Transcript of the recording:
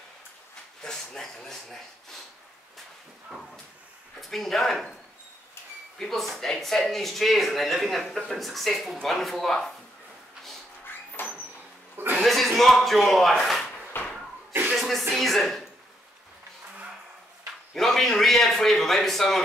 This and that and this and that. It's been done. People, they sat in these chairs and they're living a flippin' successful, wonderful life. And this is not your life. It's just a season. You're not being rehab forever. Maybe some of